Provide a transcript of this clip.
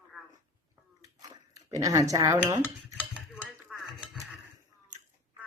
เป็นอาหารเช้าเนาะ